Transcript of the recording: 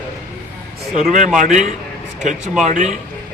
Survey ಮಾಡಿ, sketch ಮಾಡಿ.